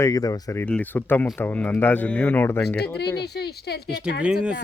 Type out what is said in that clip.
ಹೇಗಿದಾವೆ sir ಇಲ್ಲಿ ಸುತ್ತಮುತ್ತ ಒಂದು ಅಂದಾಜು ನೀವು ನೋಡ್ದಂಗೆ? ಗ್ರೀನಿಶ್ ಇಷ್ಟ ಹೆಲ್ತಿ. ಇಷ್ಟು ಗ್ರೀನ್.